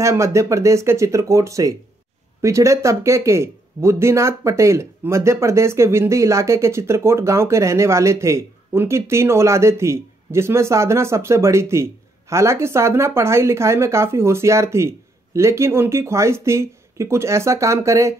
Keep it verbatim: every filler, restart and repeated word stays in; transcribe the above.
है मध्य प्रदेश के चित्रकूट से। पिछड़े तबके के बुद्धिनाथ पटेल मध्य प्रदेश के विंध्य इलाके के चित्रकूट गांव के रहने वाले थे। उनकी तीन औलादें थी, जिसमें साधना सबसे बड़ी थी। हालांकि साधना पढ़ाई लिखाई में काफ़ी होशियार थी, लेकिन उनकी ख्वाहिश थी कि कुछ ऐसा काम करे।